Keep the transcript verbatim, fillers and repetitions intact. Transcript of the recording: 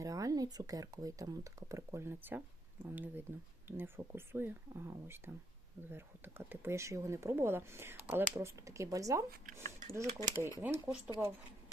Реальний цукерковий, там така прикольна ця, вам не видно, не фокусує. Ага, ось там зверху така. Типу, я ще його не пробувала, але просто такий бальзам дуже крутий. Він коштував.